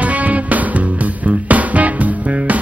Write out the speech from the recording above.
(no speech)